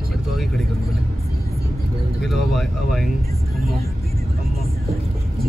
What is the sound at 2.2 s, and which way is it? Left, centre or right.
Vehicle, centre.